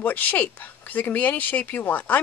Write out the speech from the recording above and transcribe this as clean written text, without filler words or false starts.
What shape, because it can be any shape you want. I'm